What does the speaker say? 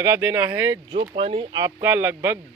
लगा देना है। जो पानी आपका लगभग